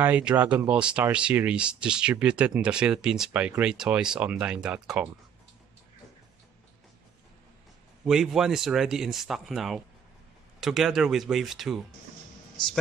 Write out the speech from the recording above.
Dragon Ball Star Series distributed in the Philippines by GreatToysOnline.com. Wave 1 is already in stock now, together with Wave 2.